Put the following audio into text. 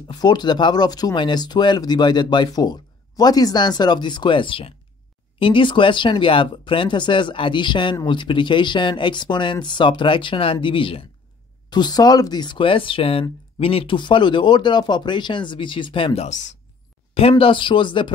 4 to the power of 2 minus 12 divided by 4. What is the answer of this question? In this question we have parentheses, addition, multiplication, exponent, subtraction and division. To solve this question, we need to follow the order of operations, which is PEMDAS. PEMDAS shows the